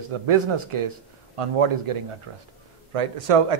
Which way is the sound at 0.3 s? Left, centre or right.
Right.